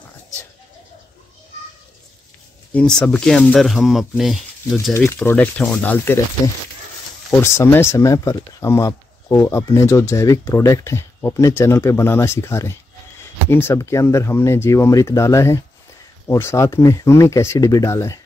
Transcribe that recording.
अच्छा, इन सब के अंदर हम अपने जो जैविक प्रोडक्ट हैं वो डालते रहते हैं और समय समय पर हम आपको अपने जो जैविक प्रोडक्ट हैं वो अपने चैनल पे बनाना सिखा रहे हैं। इन सब के अंदर हमने जीवामृत डाला है और साथ में ह्यूमिक एसिड भी डाला है।